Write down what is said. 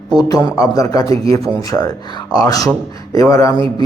প্রথম আপনার কাছে গিয়ে পৌঁছায়। আসুন এবার আমি।